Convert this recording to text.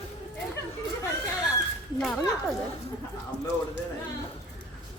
നിറഞ്ഞിട്ടത്. അമ്മ കൊടുത്തേനായിരിക്കും.